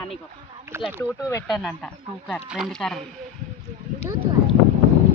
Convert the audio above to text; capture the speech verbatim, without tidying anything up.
ఇట్లా two two పెట్టానంట, two కర్ర, రెండు కర్రలు.